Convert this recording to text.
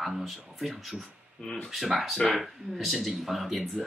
弄的时候非常舒服，是吧？是吧？对。他甚至乙方要垫资。